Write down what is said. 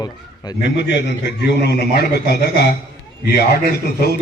ನೆಮ್ಮದಿಯಾದಂಥ ಜೀವನವನ್ನು ಮಾಡಬೇಕಾದಾಗ ಈ ಆಡಳಿತ ಸೌಧ.